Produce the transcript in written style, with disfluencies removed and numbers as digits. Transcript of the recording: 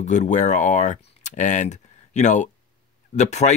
Good Wera are. And, you know, the price.